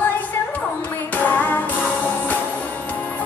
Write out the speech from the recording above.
ฉันคงไม่แพ้